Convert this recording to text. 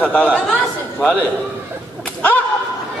Atada. Vale. ¡Ah!